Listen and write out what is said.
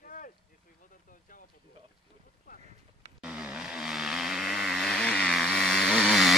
Nie twój motor, to on ciało podłoży.